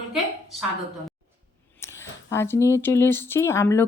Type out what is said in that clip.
স্বাগত। আজ নিয়ে চলে এসেছি।